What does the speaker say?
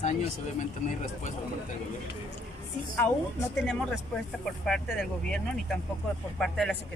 Años, obviamente no hay respuesta por parte del gobierno. Sí, aún no tenemos respuesta por parte del gobierno ni tampoco por parte de la Secretaría.